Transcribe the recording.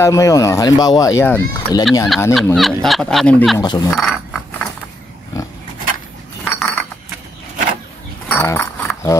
Mo yun, oh. Halimbawa, yan. Ilan yan? Anim. Dapat anim din yung kasunod.